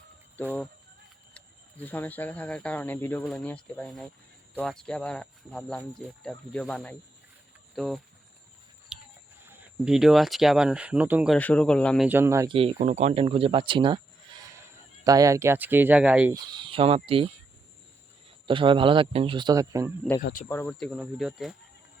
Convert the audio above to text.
তো কিছু সমস্যা থাকার কারণে ভিডিওগুলো নিয়ে আসতে পারি নাই। তো আজকে আবার ভাবলাম যে একটা ভিডিও বানাই। তো ভিডিও আজকে আবার নতুন করে শুরু করলাম, এই জন্য আর কি কোনো কন্টেন্ট খুঁজে পাচ্ছি না, তাই আর কি আজকে এই জায়গায় সমাপ্তি। তো সবাই ভালো থাকবেন, সুস্থ থাকবেন, দেখা হচ্ছে পরবর্তী কোনো ভিডিওতে।